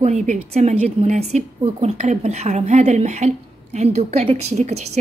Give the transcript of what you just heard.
يكون يبيع بالثمن جد مناسب ويكون قريب من الحرم. هذا المحل عنده كاع داكشي اللي كتحتاج.